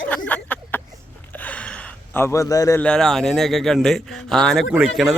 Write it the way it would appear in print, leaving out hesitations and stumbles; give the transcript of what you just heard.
അപ്പോൾ എന്തായാലും എല്ലാവരും ആനേനെയൊക്കെ കണ്ട് ആന കുളിക്കണത്.